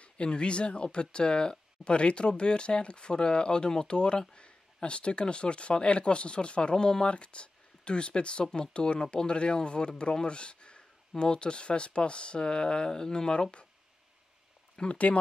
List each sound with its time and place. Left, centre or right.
0.3 s speech: left
14.8 s speech: left